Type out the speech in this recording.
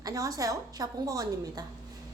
안녕하세요. 샤봉봉언입니다.